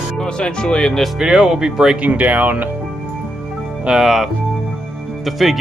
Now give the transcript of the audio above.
So essentially in this video we'll be breaking down the figure.